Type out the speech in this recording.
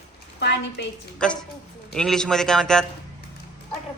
पाणी प्यायची. कस इंग्लिशमध्ये काय म्हणतात?